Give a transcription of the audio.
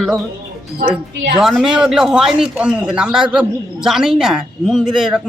জন্মে ওগুলো হয়নি কোনোদিন, আমরা এগুলো জানি না মন্দিরে এরকম।